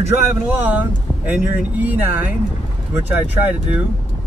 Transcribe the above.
You're driving along and you're in E9, which I try to do.